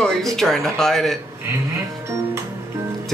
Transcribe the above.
He's trying to hide it. Mm-hmm.